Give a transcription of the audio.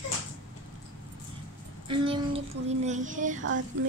ये मुझे पूरी नहीं है हाथ में।